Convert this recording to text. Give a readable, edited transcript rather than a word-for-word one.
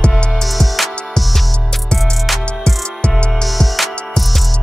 (no speech)